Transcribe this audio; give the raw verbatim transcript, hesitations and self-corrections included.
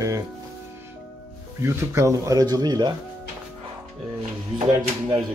YouTube kanalım aracılığıyla yüzlerce binlerce